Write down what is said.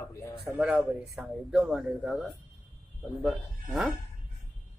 சமராபுரி யுத்தம் பண்ணுறதுக்காக ரொம்ப.